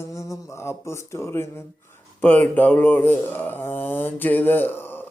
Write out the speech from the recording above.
നിന്നും ആപ്പ് സ്റ്റോറിൽ നിന്നും ഇപ്പോൾ ഡൗൺലോഡ് ചെയ്ത്.